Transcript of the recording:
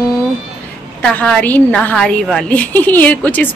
तहारी नहारी वाली। ये कुछ इस